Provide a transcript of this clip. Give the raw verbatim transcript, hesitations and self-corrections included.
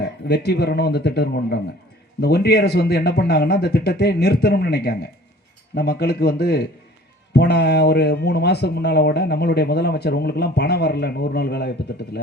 வெற்றி பெறணும் அந்த திட்டம் கொண்டாங்க. இந்த ஒன்றிய அரசு வந்து என்ன பண்ணாங்கன்னா, அந்த திட்டத்தை நிறுத்தணும்னு நினைக்காங்க. நம்ம மக்களுக்கு வந்து போன ஒரு மூணு மாதத்துக்கு முன்னால் கூட நம்மளுடைய முதலமைச்சர், உங்களுக்கெல்லாம் பணம் வரல நூறு நாள் வேலைவாய்ப்பு திட்டத்தில்.